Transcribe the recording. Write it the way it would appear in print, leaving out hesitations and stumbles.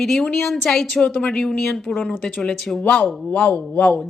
Reunion চাইছো, তোমার reunion পূরণ হতে চলেছে। Wow wow wow.